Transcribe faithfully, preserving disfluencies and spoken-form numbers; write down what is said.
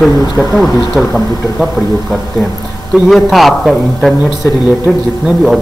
Use करते हैं वो डिजिटल कंप्यूटर का प्रयोग करते हैं। तो ये था आपका इंटरनेट से रिलेटेड जितने भी।